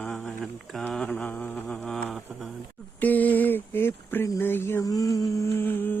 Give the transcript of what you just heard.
കാണാൻ പ്രണയം.